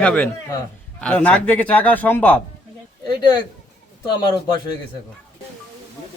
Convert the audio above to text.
খাবেন? হ্যাঁ। নাক দিয়ে কি চা খাওয়া সম্ভব? এইটা তো আমার অভ্যাস হয়ে গেছে এখন।